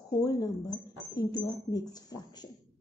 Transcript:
whole number into a mixed fraction.